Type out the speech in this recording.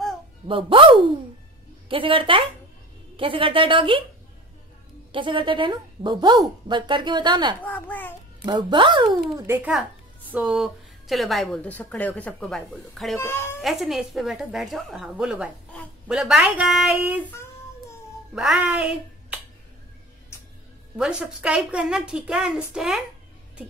बऊ बऊ कैसे करता है, कैसे करता है डॉगी, कैसे करता है टैनू? बऊ बऊ करके बताओ ना, बऊ बऊ। देखा? सो चलो बाय बोल दो सब, खड़े होके सबको बाय बोल दो, खड़े होके, ऐसे नहीं, इस पे बैठो, बैठ जाओ। हाँ बोलो बाय, बोलो bye guys, bye, बोलो सब्सक्राइब करना, ठीक है, अंडरस्टैंड? ठीक।